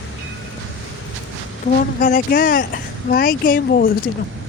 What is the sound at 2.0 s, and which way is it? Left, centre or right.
Speech, left.